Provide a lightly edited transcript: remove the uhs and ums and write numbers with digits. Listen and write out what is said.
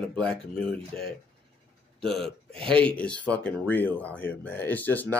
The black community that the hate is fucking real out here, man. It's just not.